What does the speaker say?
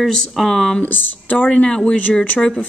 Starting out with your